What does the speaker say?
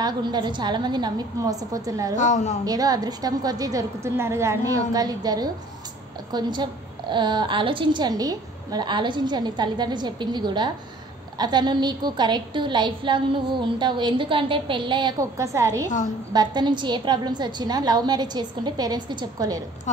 ఉండరు. చాలా మంది నమ్మి మోసపోతున్నారు. అవునవును. ఏదో అదృష్టం కొద్దీ దొరుకుతున్నారు కానీ ఒకళ్ళిద్దరు. కొంచెం ఆలోచించండి, మరి ఆలోచించండి. తల్లిదండ్రులు చెప్పింది కూడా అతను నీకు correct, life long నువ్వు ఉంటావు. ఎందుకంటే పెళ్ళయ్యాక ఒక్కసారి భర్త నుంచి ఏ ప్రాబ్లమ్స్ వచ్చినా లవ్ మ్యారేజ్ చేసుకుంటే పేరెంట్స్కి చెప్పుకోలేరు.